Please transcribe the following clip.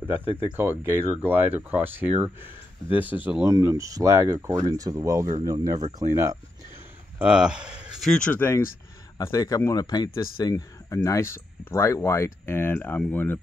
I think they call it Gatorglide across here. This is aluminum slag according to the welder, and it'll never clean up. Future things, I think I'm going to paint this thing a nice bright white, and I'm going to